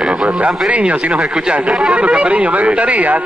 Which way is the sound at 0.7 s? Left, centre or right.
Right.